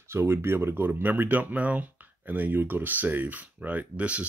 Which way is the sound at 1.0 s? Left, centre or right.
Right.